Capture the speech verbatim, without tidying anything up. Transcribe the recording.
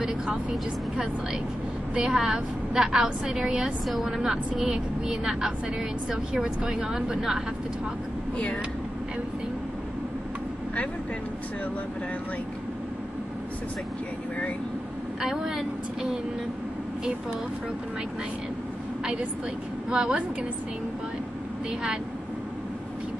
Coffee just because like they have that outside area, so when I'm not singing I could be in that outside area and still hear what's going on but not have to talk. Yeah. Everything. I haven't been to Levita in like since like January. I went in April for open mic night and I just like, well, I wasn't gonna sing, but they had people.